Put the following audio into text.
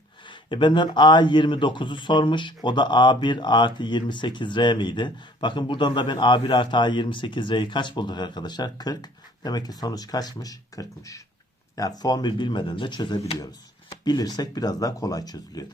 Benden A29'u sormuş. O da A1 artı 28R miydi? Bakın buradan da ben A1 artı A28R'yi kaç bulduk arkadaşlar? 40. Demek ki sonuç kaçmış? 40'mış. Yani formül bilmeden de çözebiliyoruz. Bilirsek biraz daha kolay çözülüyor.